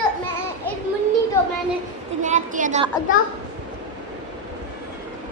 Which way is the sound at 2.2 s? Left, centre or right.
Right.